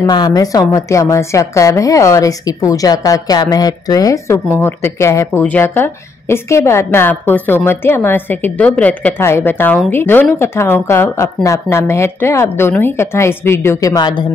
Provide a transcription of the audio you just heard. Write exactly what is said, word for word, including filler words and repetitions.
माह में सोमवती अमावस्या कब है और इसकी पूजा का क्या महत्व है, शुभ मुहूर्त क्या है पूजा का। इसके बाद मैं आपको सोमवती अमावस्या की दो व्रत कथाएं बताऊंगी। दोनों कथाओं का अपना अपना महत्व है। आप दोनों ही कथाएं इस वीडियो के माध्यम।